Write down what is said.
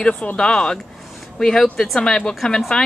Beautiful dog. We hope that somebody will come and find.